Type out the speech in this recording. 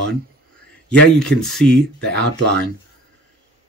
Here you can see the outline.